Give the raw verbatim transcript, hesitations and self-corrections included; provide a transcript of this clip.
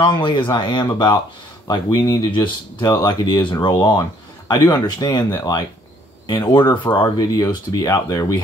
Strongly as I am about, like, we need to just tell it like it is and roll on, I do understand that, like, in order for our videos to be out there, we